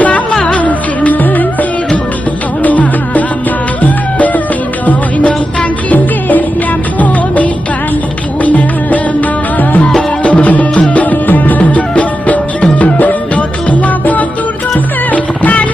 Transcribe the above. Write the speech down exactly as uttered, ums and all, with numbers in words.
Mamang.